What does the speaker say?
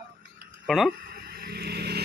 କ'ଣ?